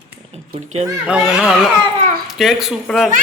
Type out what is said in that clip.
பிடிக்காது. அவங்க இன்னும் வரல. கேக் சூப்பராக இருக்கு.